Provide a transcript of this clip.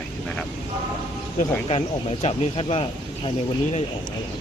นะครับ เรื่องของการออกหมายจับนี่คาดว่าภายในวันนี้ได้ออกแล้วเหรอครับ